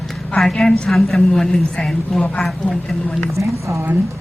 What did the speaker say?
ปลาแก้มช้ำจำนวน 100,000 ตัวปลาพงจำนวน1แม่สอน